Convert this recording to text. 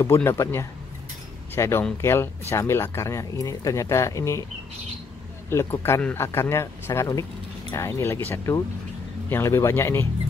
Kebun dapatnya. Saya dongkel, saya ambil akarnya. Ini ternyata ini lekukan akarnya sangat unik. Nah, ini lagi satu yang lebih banyak ini.